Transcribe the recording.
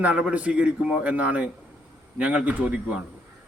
നടപടി സ്വീകരിക്കുമോ എന്നാണ് ഞങ്ങൾക്ക് ചോദിക്കുവാനുള്ളത്.